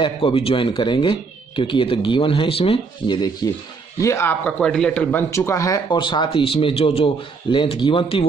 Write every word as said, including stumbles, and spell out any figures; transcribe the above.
F को भी join करेंगे क्योंकि ये तो गिवन है इसमें। ये देखिए ये आपका क्वाड्रिलेटरल बन चुका है और साथ ही इसमें जो जो लेंथ गिवन थी।